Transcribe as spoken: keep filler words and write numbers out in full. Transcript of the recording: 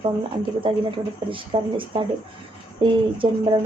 అందుకు తగినటువంటి పరిష్కారాన్ని ఇస్తాడు. ఈ జన్మలను.